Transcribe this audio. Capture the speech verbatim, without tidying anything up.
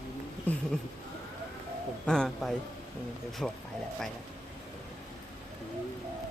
อ่าไปอืมไปบอกไปแล้วไปแล้ว